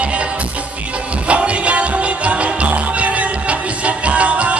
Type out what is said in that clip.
Aquí se acaba.